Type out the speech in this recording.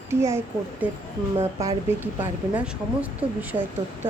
ITI করতে পারবে কি পারবে না, সমস্ত বিষয় তথ্য।